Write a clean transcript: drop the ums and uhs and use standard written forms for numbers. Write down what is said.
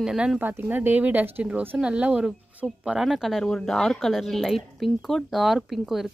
என்னென்னு பார்த்தீங்கன்னா David Austin rose நல்ல ஒரு சூப்பரான கலர், ஒரு dark colour, light பிங்க்கோ dark பிங்க்கோ இருக்குது.